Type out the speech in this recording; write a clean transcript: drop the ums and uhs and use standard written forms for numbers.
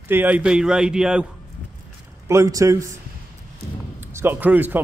DAB radio, Bluetooth. It's got cruise control.